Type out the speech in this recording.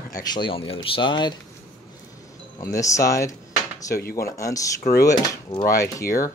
Actually, on the other side, on this side. So you're going to unscrew it right here.